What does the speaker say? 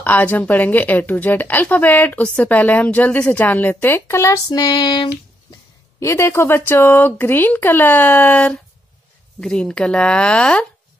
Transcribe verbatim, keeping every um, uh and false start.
आज हम पढ़ेंगे ए to Z alphabet. उससे पहले हम जल्दी से जान लेते हैं कलर्स नेम। ये देखो बच्चों, green colour, green colour.